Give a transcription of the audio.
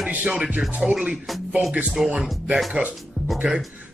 Show that you're totally focused on that customer, okay?